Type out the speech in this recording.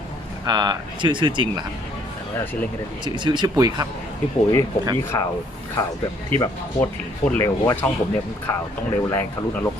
ชื่อจริงเหรอครับ เอาชื่อเล่นก็ได้ ชื่อปุ๋ยครับ พี่ปุ๋ยผมมีข่าวแบบที่แบบโคตรโคตรเร็วเพราะว่าช่องผมเนี่ยมันข่าวต้องเร็วแรงทะลุนรก